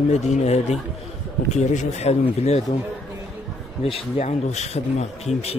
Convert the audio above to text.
المدينة هذه وكيرجعوا في حالهم بلادهم، باش اللي عنده شي خدمة كيمشي.